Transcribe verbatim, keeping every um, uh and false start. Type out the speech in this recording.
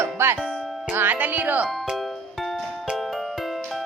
बस. हा, आता लिहि र.